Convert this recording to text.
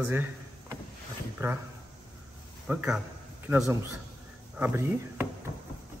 Fazer aqui pra bancada. Aqui nós vamos abrir.